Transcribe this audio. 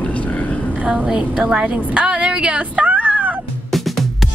Oh wait, the lighting's, oh, there we go, stop!